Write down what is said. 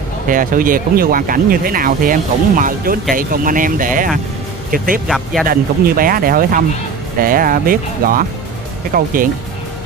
Thì sự việc cũng như hoàn cảnh như thế nào thì em cũng mời chú anh chị cùng anh em để trực tiếp gặp gia đình cũng như bé để hỏi thăm, để biết rõ cái câu chuyện.